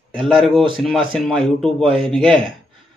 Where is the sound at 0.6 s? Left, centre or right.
Right.